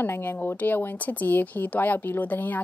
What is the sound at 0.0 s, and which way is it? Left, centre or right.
Speech, left.